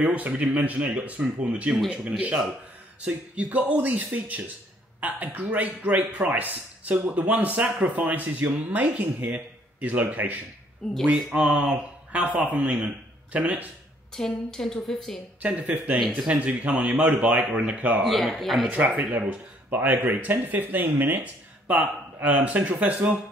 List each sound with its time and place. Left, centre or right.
0.0 s speech: right
10.8 s a woman's voice: centre
11.3 s speech: right
14.1 s a woman's voice: centre
15.4 s speech: right
18.0 s a man's voice: centre
19.2 s speech: right